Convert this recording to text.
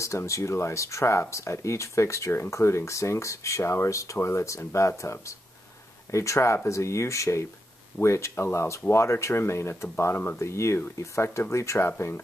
Systems utilize traps at each fixture, including sinks, showers, toilets, and bathtubs. A trap is a U shape which allows water to remain at the bottom of the U, effectively trapping